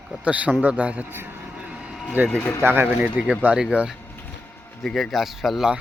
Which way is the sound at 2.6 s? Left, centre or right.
Right.